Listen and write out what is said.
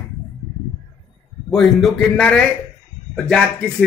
वो हिंदू किन्नर है, जात की।